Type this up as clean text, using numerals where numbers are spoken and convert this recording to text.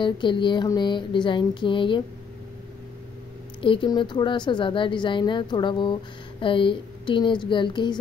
के लिए हमने डिज़ाइन किए हैं। ये एक इनमें थोड़ा सा ज़्यादा डिज़ाइन है, थोड़ा वो टीनेज गर्ल के हिसाब।